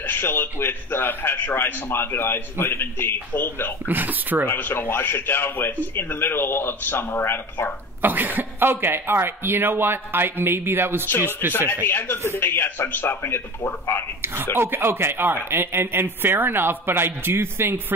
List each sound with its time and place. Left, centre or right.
0.0 s a man's voice: left
3.8 s speech: right
4.5 s a man's voice: left
8.0 s speech: right
11.1 s a man's voice: left
14.2 s speech: right